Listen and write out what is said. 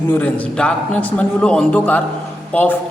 Ignorance. Darkness মানে হলো অন্ধকার, অফ।